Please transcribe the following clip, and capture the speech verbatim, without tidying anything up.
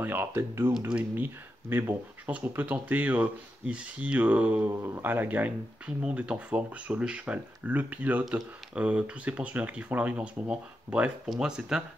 Il y aura peut-être deux ou deux et demi. Mais bon, je pense qu'on peut tenter euh, ici euh, à la gagne. Tout le monde est en forme, que ce soit le cheval, le pilote, euh, tous ces pensionnaires qui font l'arrivée en ce moment. Bref, pour moi, c'est un